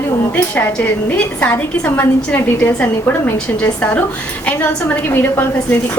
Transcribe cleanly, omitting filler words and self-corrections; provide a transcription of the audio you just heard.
ఉంటే షేర్ చేయండి. శారీకి సంబంధించిన డీటెయిల్స్ అన్నీ కూడా మెన్షన్ చేస్తారు. అండ్ ఆల్సో మనకి video call facility.